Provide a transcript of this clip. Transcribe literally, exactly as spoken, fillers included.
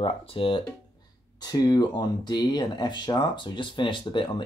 We're up to two on D and F sharp. So we just finished the bit on the